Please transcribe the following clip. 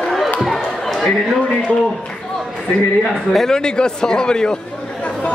El único seriazo. El único sobrio.